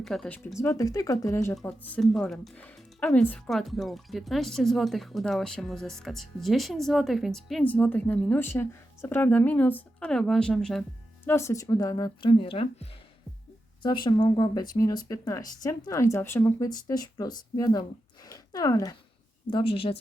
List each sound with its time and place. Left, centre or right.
0.0 s speech: centre; by 20.0 s left